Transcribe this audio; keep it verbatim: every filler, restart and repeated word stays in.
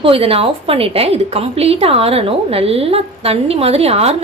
இப்போ இதை நான் ஆஃப் பண்ணிட்டேன். இது கம்ப்ளீட்டாக ஆறணும். நல்லா தண்ணி மாதிரி ஆறுன.